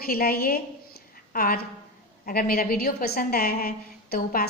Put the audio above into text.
खिलाइए। और अगर मेरा वीडियो पसंद आया है तो उपास।